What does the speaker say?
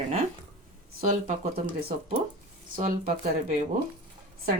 ಸ್ವಲ್ಪ ಕೊತ್ತಂಬರಿ ಸೊಪ್ಪು, ಸ್ವಲ್ಪ ಕರಿಬೇವು, ಸಣ್ಣ.